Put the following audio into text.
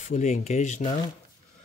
Fully engaged now.